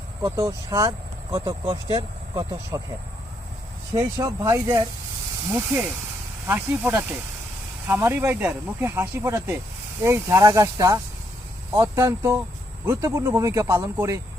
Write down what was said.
কত স্বাদ, কত কষ্টের, কত শখের। সেই সব ভাইদের মুখে হাসি ফোটাতে, খামারি ভাইদের মুখে হাসি ফোটাতে এই ঝাড়া ঘাসটা অত্যন্ত গুরুত্বপূর্ণ ভূমিকা পালন করে।